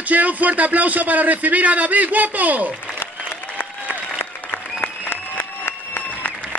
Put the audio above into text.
Un fuerte aplauso para recibir a David Guapo.